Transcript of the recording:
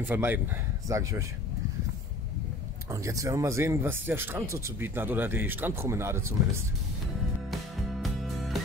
Fall meiden, sage ich euch. Und jetzt werden wir mal sehen, was der Strand so zu bieten hat, oder die Strandpromenade zumindest.